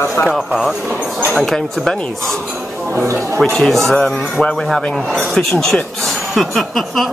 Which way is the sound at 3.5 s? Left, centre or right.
Centre.